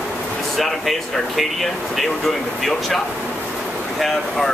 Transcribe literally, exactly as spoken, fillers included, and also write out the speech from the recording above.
This is Adam Hayes at Arcadia. Today we're doing the veal chop. We have our